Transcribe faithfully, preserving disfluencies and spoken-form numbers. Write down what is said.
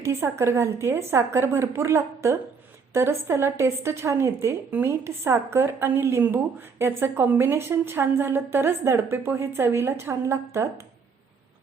पिठी साखर घालतेय. साखर भरपूर लागतं तरच त्याला टेस्ट छान येते. मीठ, साखर आणि लिंबू याचं कॉम्बिनेशन छान झालं तरच दडपे पोहे चवीला छान लागतात.